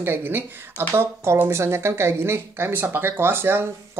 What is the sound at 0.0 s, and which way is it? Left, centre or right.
Speech, right.